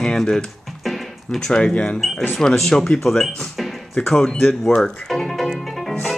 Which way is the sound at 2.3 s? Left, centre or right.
Centre.